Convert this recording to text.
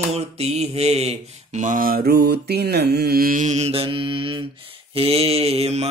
मूर्ति है मारुति नंदन, हे।